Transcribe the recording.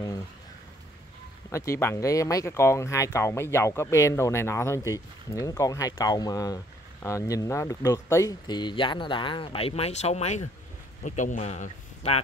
Nó chỉ bằng cái mấy cái con hai cầu, mấy dầu có ben đồ này nọ thôi anh chị. Những con hai cầu mà nhìn nó được được tí thì giá nó đã bảy mấy sáu mấy rồi. Nói chung mà ba.